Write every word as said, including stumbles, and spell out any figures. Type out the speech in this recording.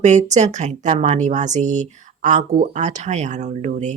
ပဲကြံ့ခိုင်သန်မာနေပါစေ။အားကိုးအားထားရတော့လိုတယ်။